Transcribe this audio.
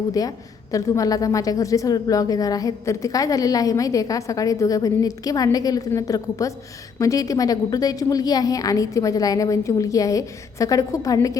उद्या. तर तुम्हाला आता माझ्या घरचे सगळे ब्लॉग येणार आहेत. तर ते काय झालेलं आहे माहिती आहे का, सकाळी दोघ्या बहिणींनी इतके भांडणं केले होते नंतर खूपच, म्हणजे इथे माझ्या गुड्डूताईची मुलगी आहे आणि इथे माझ्या लायना बहिणीची मुलगी आहे. सकाळी खूप भांडणं केली.